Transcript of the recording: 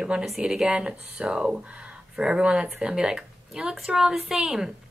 Want to see it again. So for everyone that's gonna be like, your looks are all the same,